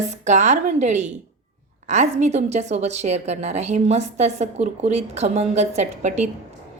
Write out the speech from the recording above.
नमस्कार मंडळी, आज मी तुमच्यासोबत शेअर करणार आहे मस्त असं कुरकुरीत खमंग चटपटीत.